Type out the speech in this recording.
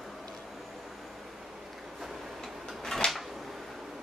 (no speech)